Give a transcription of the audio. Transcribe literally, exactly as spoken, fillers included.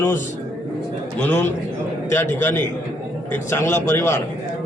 माणूस म्हणून त्या ठिकाणी एक चांगला परिवार.